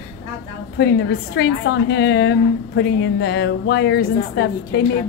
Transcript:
Putting the restraints on him, putting in the wires and stuff. They made